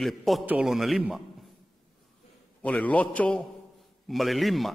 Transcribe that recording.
Le poto o lona lima. O le loto ma le lima.